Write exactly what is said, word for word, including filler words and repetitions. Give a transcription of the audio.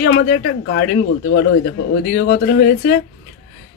আমাদের একটা গার্ডেন বলতে পারো। ওই দেখো ওইদিকে কতটা হয়েছে।